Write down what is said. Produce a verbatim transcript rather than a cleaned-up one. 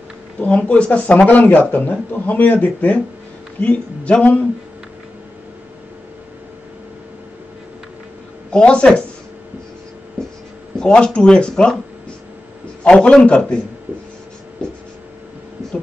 तो हमको इसका समाकलन ज्ञात करना है। तो हम यह देखते हैं कि जब हम cos x cos two x का अवकलन करते हैं तो।